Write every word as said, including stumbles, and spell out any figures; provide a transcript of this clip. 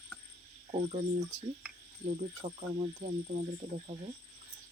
কৌটো নিয়েছি। লুডুর ছক্কার মধ্যে আমি তোমাদেরকে দেখাবো।